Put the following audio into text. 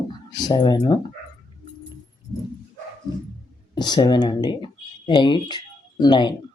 7 7 అండి, 8 9.